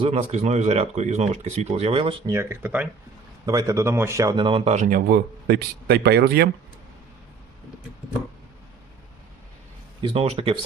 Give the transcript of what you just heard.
З наскрізною зарядкою. І знову ж таки світло з'явилось, ніяких питань. Давайте додамо ще одне навантаження в Type-A роз'єм. І знову ж таки все.